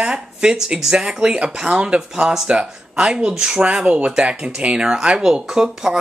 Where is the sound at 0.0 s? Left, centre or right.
Centre.